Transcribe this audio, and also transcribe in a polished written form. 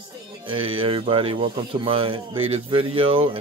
Hey everybody, welcome to my latest video.